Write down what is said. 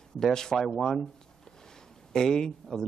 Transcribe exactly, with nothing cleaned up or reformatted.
dash five one A of the.